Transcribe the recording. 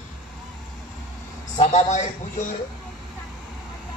শ্যামা মায়ের পুজোর।